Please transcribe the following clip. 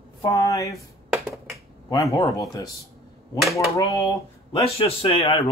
5. Boy, I'm horrible at this. One more roll. Let's just say I